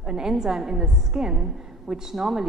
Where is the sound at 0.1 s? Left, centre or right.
Centre.